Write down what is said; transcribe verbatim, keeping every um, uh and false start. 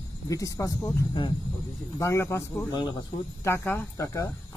British passport, হ্যাঁ। Bangla passport, Bangla passport, টাকা, টাকা।